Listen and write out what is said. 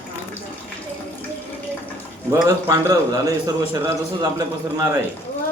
बघ, पांढरं झालंय सर्व शरीरात, असंच आपल्या पसरणार आहे.